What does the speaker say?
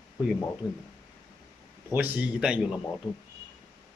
会有矛盾的。婆媳一旦有了矛盾。